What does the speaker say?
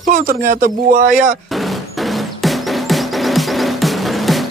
Oh, ternyata buaya.